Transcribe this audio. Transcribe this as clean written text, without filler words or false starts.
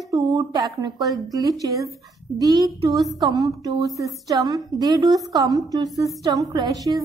To technical glitches. They do succumb to system crashes.